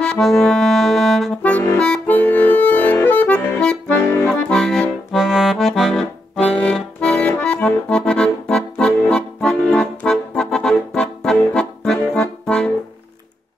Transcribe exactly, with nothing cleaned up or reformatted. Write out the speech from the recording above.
(no speech)